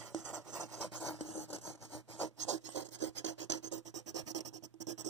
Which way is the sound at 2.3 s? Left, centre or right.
Right.